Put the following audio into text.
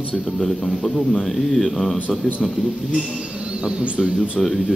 И так далее и тому подобное. И, соответственно, предупредить о том, что ведется.